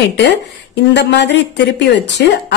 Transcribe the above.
இந்த மாதிரி திருப்பி வச்சு.